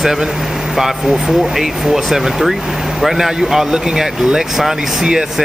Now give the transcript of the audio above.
544-8473. Right now you are looking at Lexani CSS